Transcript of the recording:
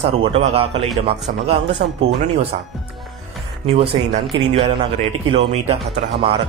සරුවට වගා කළ ඉඩමක් සමග අංග සම්පූර්ණ නිවසක්. නිවසේ ඉඳන් කිරිඳිවැල නගරයට කිලෝමීටර් 4.5ක.